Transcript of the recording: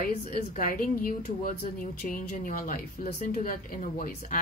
Voice is guiding you towards a new change in your life. Listen to that inner voice.